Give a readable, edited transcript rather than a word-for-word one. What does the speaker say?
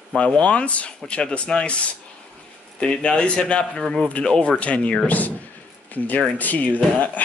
My wands, which have this nice, now these have not been removed in over 10 years. I can guarantee you that.